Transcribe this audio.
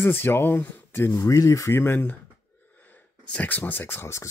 Dieses Jahr den Really Freeman 6x6 rausgesucht.